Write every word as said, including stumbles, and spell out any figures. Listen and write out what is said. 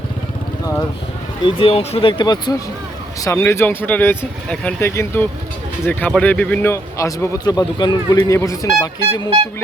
আর এই যে অংশটা দেখতে পাচ্ছ, সামনের যে অংশটা রয়েছে, এখানটায় কিন্তু যে খাবারের বিভিন্ন আসবাবপত্র বা দোকানগুলি নিয়ে বসেছেন। বাকি যে মুহূর্তগুলি।